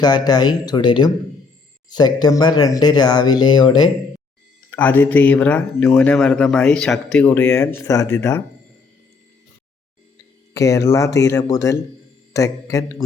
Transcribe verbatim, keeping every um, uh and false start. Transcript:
കാറ്റായി തുടരും. സെപ്റ്റംബർ രണ്ട് രാവിലെയോടെ അതിതീവ്ര ന്യൂനമർദ്ദമായി ശക്തി കുറയാൻ സാധ്യത. കേരള തീരം മുതൽ തെക്കൻ.